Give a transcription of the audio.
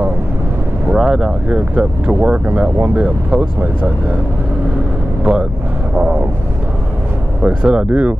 ride out here except to work and that one day of Postmates I did. But like I said, I do.